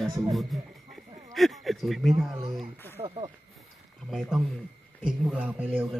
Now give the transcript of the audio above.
ศูนย์ ศูนย์ไม่น่าเลย ทำไมต้องทิ้งพวกเราไปเร็วกัน